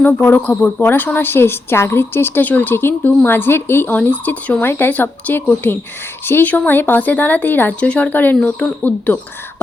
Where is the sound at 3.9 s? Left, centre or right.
Left.